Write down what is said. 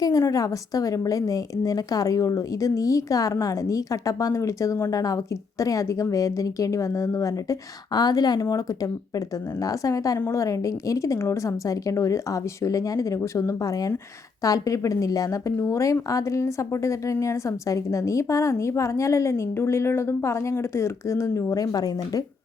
ഇങ്ങനെ ഒരു അവസ്ഥ വരുമ്പോഴേ നിനക്കറിയുള്ളൂ, ഇത് നീ കാരണമാണ്, നീ കട്ടപ്പാന്ന് വിളിച്ചതും കൊണ്ടാണ് അവൾക്ക് ഇത്രയധികം വേദനിക്കേണ്ടി വന്നതെന്ന് പറഞ്ഞിട്ട് ആദിൽ അനുമോളെ കുറ്റപ്പെടുത്തുന്നുണ്ട്. ആ സമയത്ത് അനുമോൾ പറയുന്നുണ്ട്, എനിക്ക് നിങ്ങളോട് സംസാരിക്കേണ്ട ഒരു ആവശ്യമില്ല, ഞാനിതിനെക്കുറിച്ചൊന്നും പറയാൻ താല്പര്യപ്പെടുന്നില്ല എന്ന്. അപ്പം നൂറയും ആദിലിനെ സപ്പോർട്ട് ചെയ്തിട്ട് തന്നെയാണ് സംസാരിക്കുന്നത്. നീ പറ, നീ പറഞ്ഞാലല്ലേ നിന്റെ ഉള്ളിലുള്ളതും പറഞ്ഞങ്ങോട്ട് തീർക്കുമെന്ന് നൂറയും പറയുന്നുണ്ട്.